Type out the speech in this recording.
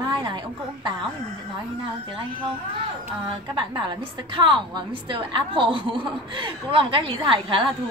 Mai này, ông Công ông Táo thì mình sẽ nói thế nào tiếng Anh không? À, các bạn bảo là Mr. Kong và Mr. Apple cũng là một cách lý giải khá là thú.